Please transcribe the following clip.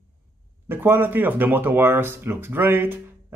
The quality of the motor wires looks great.